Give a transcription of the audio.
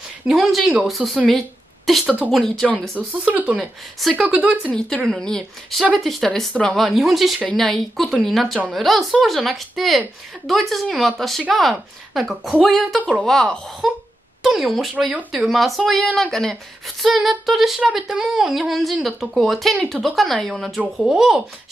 日本人がおすすめってしたとこに行っちゃうんですよ。そうするとね、せっかくドイツに行ってるのに、調べてきたレストランは日本人しかいないことになっちゃうのよ。だからそうじゃなくて、ドイツ人は私が、なんかこういうところは本当に面白いよっていう、まあそういうなんかね、普通ネットで調べても日本人だとこう手に届かないような情報を。